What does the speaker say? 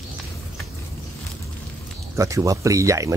ก็ถือว่าปลีใหญ่เหมือน